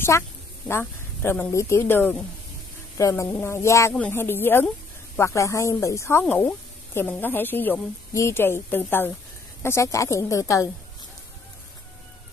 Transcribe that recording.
Sắt đó, rồi mình bị tiểu đường, rồi mình da của mình hay bị dị ứng hoặc là hay bị khó ngủ thì mình có thể sử dụng duy trì từ từ, nó sẽ cải thiện từ từ.